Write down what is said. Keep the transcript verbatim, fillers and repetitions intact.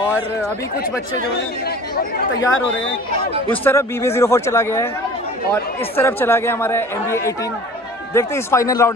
और अभी कुछ बच्चे जो हैं तैयार हो रहे हैं। उस तरफ B B zero four चला गया है और इस तरफ चला गया हमारा M B A eighteen. देखते हैं इस फाइनल राउंड।